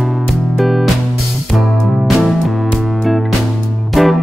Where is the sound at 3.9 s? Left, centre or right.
Centre.